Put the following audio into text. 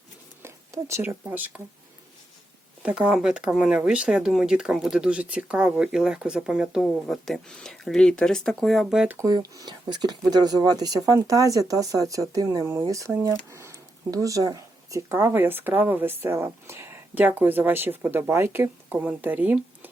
Та черепашка. Така абетка в мене вийшла. Я думаю, діткам буде дуже цікаво і легко запам'ятовувати літери з такою абеткою, оскільки буде розвиватися фантазія та асоціативне мислення. Дуже цікаво, яскраво, весела. Дякую за ваші вподобайки, коментарі.